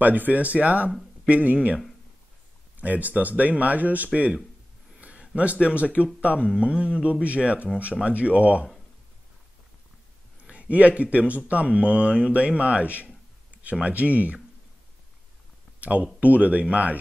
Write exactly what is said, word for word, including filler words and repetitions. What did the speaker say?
Para diferenciar, P', é a distância da imagem ao espelho. Nós temos aqui o tamanho do objeto, vamos chamar de O. E aqui temos o tamanho da imagem, chamar de I. A altura da imagem.